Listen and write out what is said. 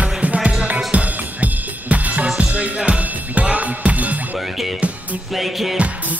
Work it, make it.